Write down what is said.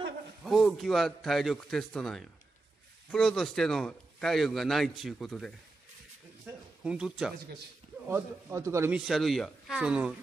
後期は体力テストなんよ。プロとしての体力がないっちゅうことで。本当っちゃ。あとから見しゃるいや。その。